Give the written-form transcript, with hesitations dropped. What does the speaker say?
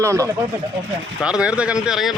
ഉണ്ടോ? കുഴപ്പമില്ല, okay. Sir നേരത്തെ കണ്ടിട്ട് ഇറങ്ങിയിട്ടുണ്ടോ?